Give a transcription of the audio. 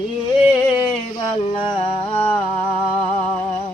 হাবিবাল্লাহ।